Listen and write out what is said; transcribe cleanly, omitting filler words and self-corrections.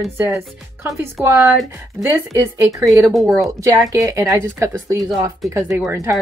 Princess Comfy Squad. This is a Creatable World jacket, and I just cut the sleeves off because they were